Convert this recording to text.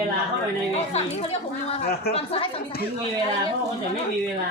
ลาเข้าไปในเวที ฝั่งนี้เขาเรียกผงนัวค่ะฝั่งซ้ายฝั่งซ้าย ถึงมีเวลาพ่อก็จะไม่มีเวลา